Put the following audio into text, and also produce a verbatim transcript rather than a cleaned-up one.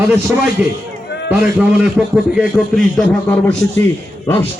তাদের সবাইকে তারেক রহমানের পক্ষ থেকে একত্রিশ দফা কর্মসূচি রাষ্ট্র।